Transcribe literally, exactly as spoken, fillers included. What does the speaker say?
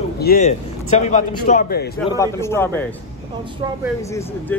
Yeah. Tell me about them strawberries. What about them strawberries? Um, strawberries is